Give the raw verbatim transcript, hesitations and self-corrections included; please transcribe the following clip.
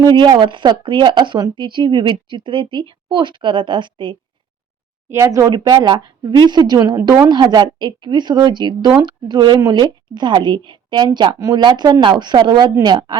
मीडियावर सक्रिय असून तिची विविध चित्रे ती पोस्ट करत असते. या जोडप्याला वीस जून दोन हजार एकवीस रोजी दोन जुळे मुले झाली. त्यांच्या मुलाचं नाव सर्वज्ञ.